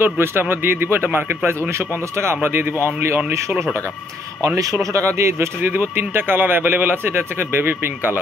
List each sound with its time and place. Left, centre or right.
0.0 s speech: right
4.9 s speech: right